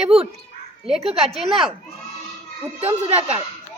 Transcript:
भूत. लेखकाचे नाव उत्तम सदाकाळ.